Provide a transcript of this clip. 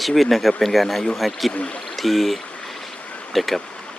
ชีวิตนะครับเป็นการหาอยู่หากินที่ นะครับ